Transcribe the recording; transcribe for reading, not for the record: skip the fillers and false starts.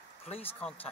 Please contact.